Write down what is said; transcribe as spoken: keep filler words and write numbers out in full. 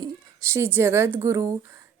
Shri Jagadguru.